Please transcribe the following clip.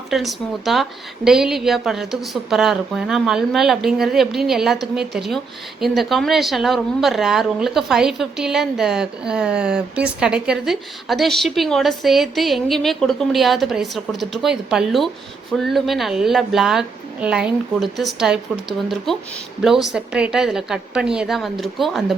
And ஸ்மூத்தாக daily wear பண்ணுறதுக்கு சூப்பராக இருக்கும். ஏன்னா மல்மல் அப்படிங்கிறது எப்படின்னு எல்லாத்துக்குமே தெரியும். இந்த காம்பினேஷன்லாம் ரொம்ப ரேர். உங்களுக்கு 550ல் இந்த பீஸ் கிடைக்கிறது, அதே ஷிப்பிங்கோட சேர்த்து எங்கேயுமே கொடுக்க முடியாத ப்ரைஸில் கொடுத்துட்ருக்கோம். இது பல்லு ஃபுல்லுமே நல்லா பிளாக் லைன் கொடுத்து ஸ்ட்ரைப் கொடுத்து வந்திருக்கும். ப்ளவுஸ் செப்பரேட்டாக இதில் கட் பண்ணியே தான் வந்திருக்கும். அந்த.